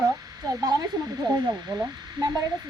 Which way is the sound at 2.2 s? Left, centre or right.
Right.